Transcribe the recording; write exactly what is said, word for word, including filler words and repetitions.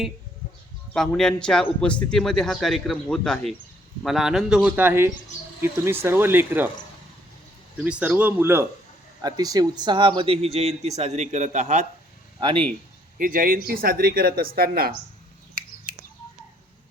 पाहुण्यांच्या उपस्थितीमध्ये हा कार्यक्रम होत आहे. मला आनंद होत आहे की तुम्ही सर्व लेकरं, तुम्ही सर्व मुलं अतिशय उत्साहामध्ये ही जयंती साजरी करत आहात आणि ही जयंती साजरी करत असताना.